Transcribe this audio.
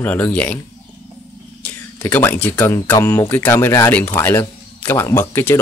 Là đơn giản. Thì các bạn chỉ cần cầm một cái camera điện thoại lên, các bạn bật cái chế độ.